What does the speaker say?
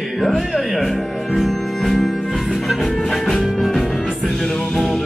Aïe, aïe, aïe. C'était le moment de